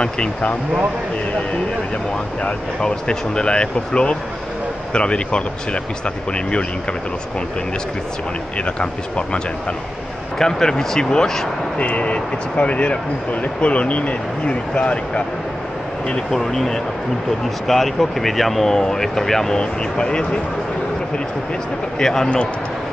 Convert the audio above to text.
Anche in campo e vediamo anche altre power station della EcoFlow, però vi ricordo che se le acquistate con il mio link avete lo sconto in descrizione e da Campi Sport Magenta no. Camper VC Wash che ci fa vedere appunto le colonnine di ricarica e le colonnine appunto di scarico che vediamo e troviamo nei paesi. Preferisco queste perché hanno